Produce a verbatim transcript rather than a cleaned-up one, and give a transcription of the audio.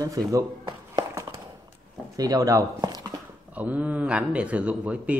Sử dụng, dây đeo đầu, ống ngắn để sử dụng với pin.